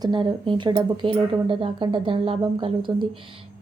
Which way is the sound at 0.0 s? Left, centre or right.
Centre.